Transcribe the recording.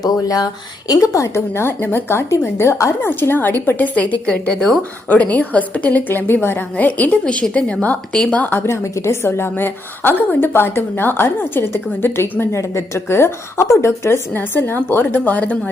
போகலாம். இங்க பார்த்தோம்னா நம்ம காட்டி வந்து அருணாச்சலம் அடிப்பட்ட செய்தி கேட்டதும் உடனே ஹாஸ்பிட்டலுக்கு கிளம்பி வராங்க. இந்த விஷயத்த நம்ம தீபா அபிராமி கிட்ட சொல்லாம அங்க வந்து பார்த்தோம்னா அருணாச்சலத்துக்கு வந்து ட்ரீட்மெண்ட் நடந்துட்டு இருக்கு. அப்போ டாக்டர்ஸ் நர்ஸ் எல்லாம் போறதும் வாரதும்.